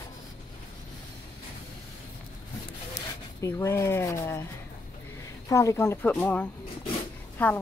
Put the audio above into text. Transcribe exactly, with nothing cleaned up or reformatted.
Beware. Probably going to put more Halloween.